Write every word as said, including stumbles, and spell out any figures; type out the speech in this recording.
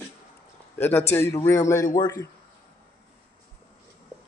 Didn't I tell you the rim lady working?